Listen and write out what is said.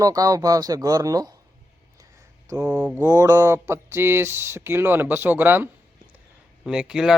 કાં ભાવ છે ગરનો? તો ગોળ 25 કિલો અને 200 ગ્રામ ને કિલા.